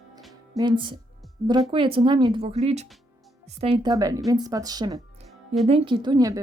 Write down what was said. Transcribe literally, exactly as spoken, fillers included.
Więc brakuje co najmniej dwóch liczb z tej tabeli, więc patrzymy. Jedynki tu nie było.